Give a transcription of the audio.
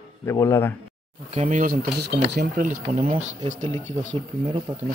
de volada. Ok amigos, entonces como siempre les ponemos este líquido azul primero para que no